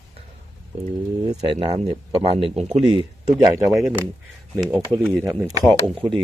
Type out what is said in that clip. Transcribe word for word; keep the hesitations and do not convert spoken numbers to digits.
ปื๊ดใส่น้ำเนี่ยประมาณหนึ่งองคุลีทุกอย่างจะไว้ก็หนึ่งหนึ่งองคุลีนะครับหนึ่งข้อองคุลี